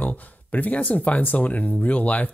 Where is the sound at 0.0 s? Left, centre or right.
Left.